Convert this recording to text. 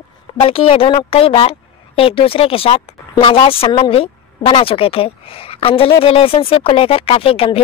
बल्कि ये दोनों कई बार एक दूसरे के साथ नाजायज संबंध भी बना चुके थे। अंजलि रिलेशनशिप को लेकर काफ़ी गंभीर।